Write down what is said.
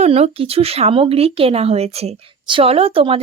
জন্য কিছু সামগ্রী কেনা হয়েছে। চলো তোমাদের।